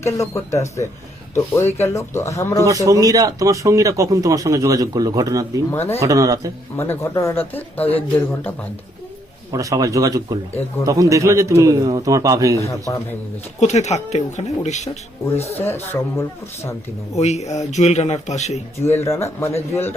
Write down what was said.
লোক করতে আসছে, তো ওইকার লোক তো আমরা। তোমার সঙ্গীরা কখন তোমার সঙ্গে যোগাযোগ করলো ঘটনার দিন? ঘটনার রাতে? মানে ঘটনাটাতে তাও 1-1.5 ঘন্টা বাদ। ওরা সবাই যোগাযোগ করলো? এক ঘন্টা। তখন দেখলো যে তুমি তোমার পা ভেঙে গেছে? হ্যাঁ, পা ভেঙে গেছে। কোথায় থাকতে ওখানে উড়িষ্যার? উড়িষ্যা সম্বলপুর শান্তিনগর। ওই জুয়েল রানার পাশেই? জুয়েল রানা, মানে জুয়েল।